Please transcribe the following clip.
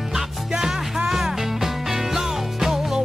I'm sky high, lost on a